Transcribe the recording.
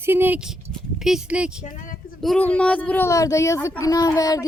Sinek, pislik. Durulmaz buralarda, yazık günah verdi.